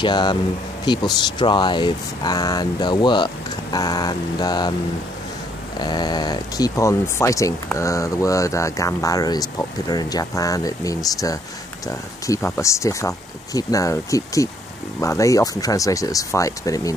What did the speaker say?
People strive and work and keep on fighting. The word gambaru is popular in Japan. It means to keep up a stiff up, keep. Well, they often translate it as fight, but it means